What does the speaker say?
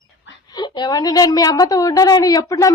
ఏమండి, నేను మీ అమ్మతో ఉండనని ఎప్పుడు నా